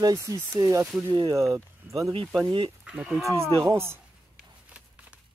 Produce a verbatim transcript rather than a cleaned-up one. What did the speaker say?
Là ici c'est atelier euh, vannerie, panier, donc on utilise des ronces.